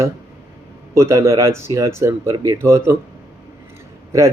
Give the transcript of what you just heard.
પોતાના રાજ સિંહાસન પર બેઠો હતો.